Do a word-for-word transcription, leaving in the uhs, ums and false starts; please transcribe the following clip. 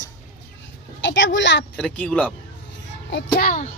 এটা গোলাপ। এটা কি গোলাপ? এটা।